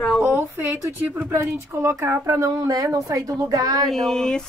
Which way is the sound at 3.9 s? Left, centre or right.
Centre.